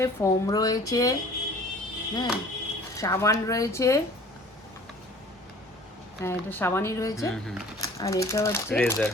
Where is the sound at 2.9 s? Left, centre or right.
Centre.